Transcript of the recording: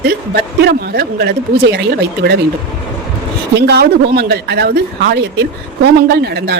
பத்திரமாக உங்களது பூஜை அறையில் வைத்துவிட வேண்டும். எங்காவது ஹோமங்கள், அதாவது ஆலயத்தில் ஹோமங்கள் நடந்தால்.